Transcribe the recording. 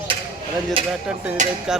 रणजित भाई टणटणीत आहेत.